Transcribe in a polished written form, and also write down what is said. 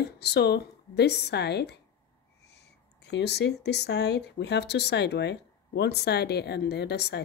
So this side, can you see this side? We have two sides, right? One side here and the other side.